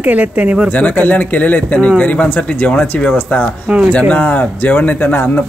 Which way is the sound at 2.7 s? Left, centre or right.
Centre.